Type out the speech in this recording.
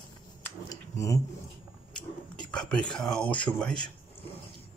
Die Paprika auch schon weich.